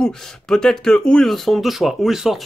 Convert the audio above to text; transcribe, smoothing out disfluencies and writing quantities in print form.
Peut-être que ou ils sont deux choix, ou ils sortent.